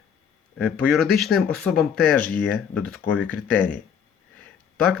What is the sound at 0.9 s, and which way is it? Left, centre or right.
Speech, centre.